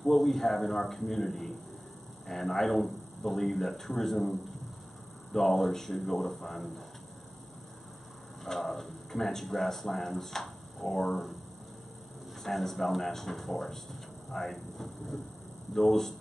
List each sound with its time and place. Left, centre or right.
0.0 s speech: centre
5.3 s speech: centre
8.5 s speech: centre
12.4 s speech: centre